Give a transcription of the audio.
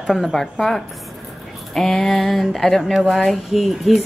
From the BarkBox. And I don't know why he's